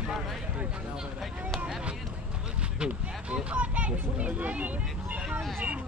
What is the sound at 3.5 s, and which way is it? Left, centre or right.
A child's voice, right.